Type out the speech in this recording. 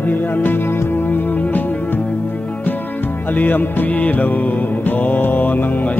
Hian aliam pui lo o nang.